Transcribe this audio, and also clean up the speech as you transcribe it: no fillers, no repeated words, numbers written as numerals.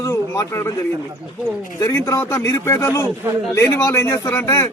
మాట్లాడడం జరిగింది. జరిగిన తర్వాత నిరుపేదలు లేని వాళ్ళు ఏం చేస్తారంటే.